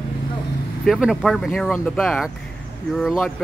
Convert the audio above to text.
If you have an apartment here on the back, you're a lot